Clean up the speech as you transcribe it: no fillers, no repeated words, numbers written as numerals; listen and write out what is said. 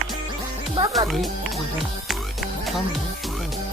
Baba. Buradan tutamıyor. Şuradan.